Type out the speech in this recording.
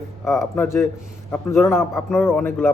আপনার ধরেন আপনার অনেকগুলো।